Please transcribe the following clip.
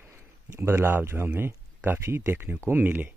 बदलाव जो हमें काफ़ी देखने को मिले।